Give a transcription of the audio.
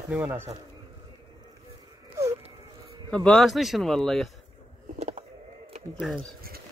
نِوان اَصٕل۔ باسنٕے چھُنہٕ واللہ یَتھ۔ یہِ کیٛاہ حظ؟